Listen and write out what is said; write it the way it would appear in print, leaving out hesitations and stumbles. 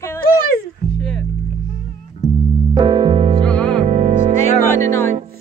Shit. Shut up. A minor ninth.